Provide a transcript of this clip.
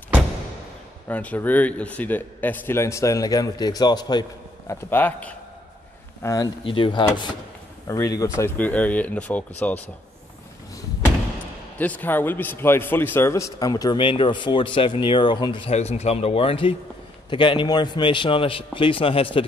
Around to the rear, you'll see the ST line styling again with the exhaust pipe at the back, and you do have a really good sized boot area in the Focus also. This car will be supplied fully serviced and with the remainder of Ford's 7-year or 100,000 kilometer warranty. To get any more information on it, please do not hesitate to